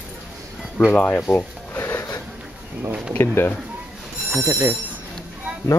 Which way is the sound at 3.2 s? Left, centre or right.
Left.